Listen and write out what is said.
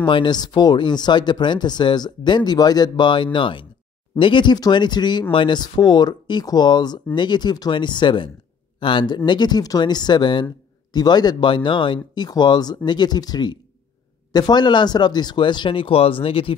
minus 4 inside the parentheses, then divided by 9. Negative 23 minus 4 equals negative 27, and negative 27 divided by 9 equals negative 3. The final answer of this question equals negative.